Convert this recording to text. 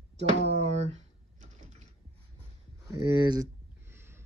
Star is.